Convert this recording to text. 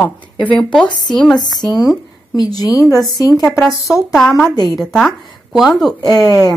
Ó, eu venho por cima assim, medindo assim, que é pra soltar a madeira, tá? Quando